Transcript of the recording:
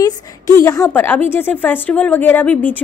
कि यहाँ पर अभी जैसे फेस्टिवल वगैरह भी बीच